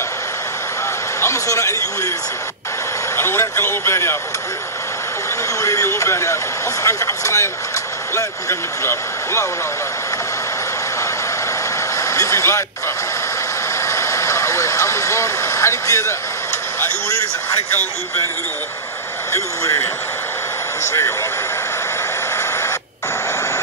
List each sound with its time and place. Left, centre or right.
1.2 s speech: left
3.2 s speech: left
5.6 s speech: left
12.0 s speech: left
13.7 s vehicle: left
19.3 s speech: left
22.4 s rodents: left